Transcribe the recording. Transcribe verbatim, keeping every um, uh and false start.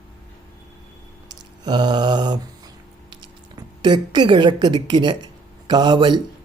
തെക്ക് കിഴക്ക് ദിക്കിന് കാവൽ.